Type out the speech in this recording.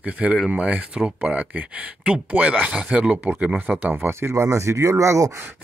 Que ser el maestro para que tú puedas hacerlo, porque no está tan fácil. Van a decir, yo lo hago.